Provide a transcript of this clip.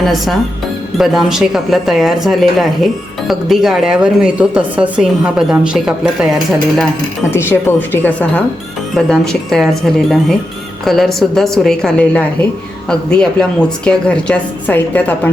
असा बदाम शेक आपला तयार झालेला आहे. अगदी गाड्यावर मिळतो तसा सेम हा बदाम शेक आपला तयार झालेला आहे. अतिशय पौष्टिक असा हा बदाम शेक तयार झालेला आहे. कलरसुद्धा सुरेख आलेला आहे. अगदी आपल्या मोजक्या घरच्या साहित्यात आपण.